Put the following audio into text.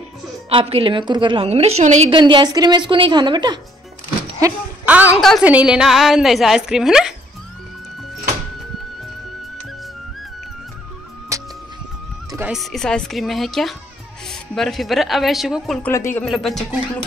आपके लिए मैं कुरकुरे लाऊंगी। मेरे सोना, ये गंदी आइसक्रीम है, इसको नहीं खाना बेटा। अंकल से नहीं लेना, अंदर से आइसक्रीम है ना। तो गाइस इस आइसक्रीम में है क्या, बर्फी बर्फ। अब ऐसे को कुलकुला देगा मेरे बच्चे, कुलकुला।